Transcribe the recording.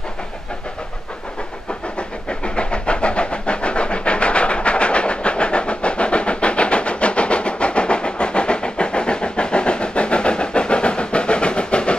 (no speech)